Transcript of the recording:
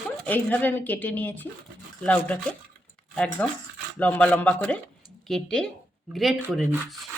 এইভাবে আমি কেটে নিয়েছি লাউটাকে, একদম লম্বা লম্বা করে কেটে গ্রেট করে নিচ্ছি।